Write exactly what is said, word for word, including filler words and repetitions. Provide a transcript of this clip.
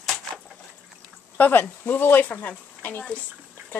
Fun, move away from him. I need to.